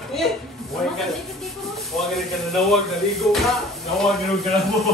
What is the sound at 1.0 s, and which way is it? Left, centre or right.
Speech, centre.